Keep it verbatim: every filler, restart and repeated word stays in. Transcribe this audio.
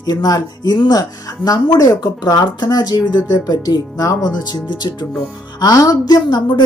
എന്നാൽ ഇന്ന് നമ്മുടെയൊക്കെ പ്രാർത്ഥനാ ജീവിതത്തെ പറ്റി നാം ഒന്ന് ചിന്തിച്ചിട്ടുണ്ടോ? ആദ്യം നമ്മുടെ